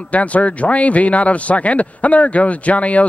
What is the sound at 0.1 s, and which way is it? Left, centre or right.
A man's voice, left.